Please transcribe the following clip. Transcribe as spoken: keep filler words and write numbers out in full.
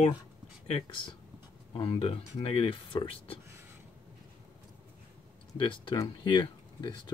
X on the negative first. This term here, this term.